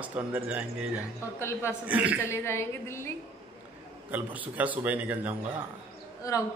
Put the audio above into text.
तो अंदर जाएंगे ही जाएंगे। और कल परसों तो चले जाएंगे दिल्ली। कल परसों क्या, सुबह ही निकल जाऊंगा। और हम।